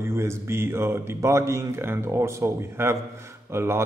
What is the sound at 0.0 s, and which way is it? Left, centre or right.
A man's voice, right.